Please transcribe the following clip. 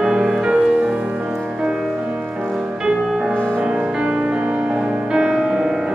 (no speech)